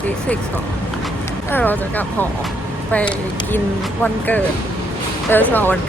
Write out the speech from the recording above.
District 2แล้วเราจะกลับหอไปกินวันเกิด ไปฉลองวัน